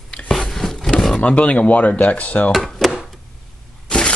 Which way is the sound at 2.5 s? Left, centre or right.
Centre.